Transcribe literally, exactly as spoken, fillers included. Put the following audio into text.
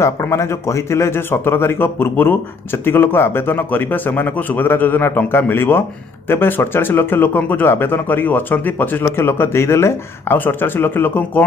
ଆପଣମାନେ ଯେଉଁ କହିଥିଲେ ଯେ ସତର ତାରିଖ ପୂର୍ବରୁ ଯେତିକି ଲୋକ ଆବେଦନ କରିବେ ସେମାନଙ୍କୁ ସୁଭଦ୍ରା ଯୋଜନା ଟଙ୍କା ମିଳିବ, ତେବେ ସତଚାଳିଶ ଲକ୍ଷ ଲୋକଙ୍କୁ ଯେଉଁ ଆବେଦନ କରିକି ଅଛନ୍ତି, ପଚିଶ ଲକ୍ଷ ଲୋକ ଦେଇଦେଲେ, ଆଉ ସତଚାଳିଶ ଲକ୍ଷ ଲୋକଙ୍କୁ କ'ଣ?